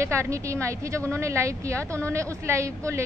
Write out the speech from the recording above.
कार्यकारिणी टीम आई थी, जब उन्होंने लाइव किया तो उन्होंने उस लाइव को।